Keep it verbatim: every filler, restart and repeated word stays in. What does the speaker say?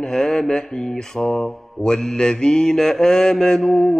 محيصا. والذين آمنوا.